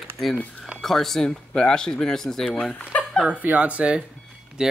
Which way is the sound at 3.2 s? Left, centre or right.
Right.